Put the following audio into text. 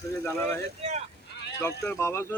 सगळे जाणार आहेत. डॉक्टर बाबासाहेब.